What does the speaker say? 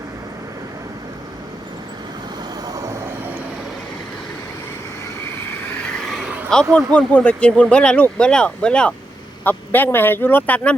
เอาพุ้น พุ้น พุ้น ไปกินพุ้น เบิดแล้วลูก เบิดแล้ว เบิดแล้ว เอาแบ่งมาให้อยู่โลตัสนำ